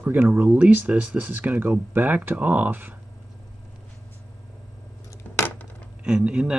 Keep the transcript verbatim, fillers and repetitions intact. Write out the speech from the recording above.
We're gonna release this. This is gonna go back to off. And in that